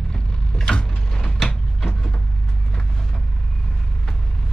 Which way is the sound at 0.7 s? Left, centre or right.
Left.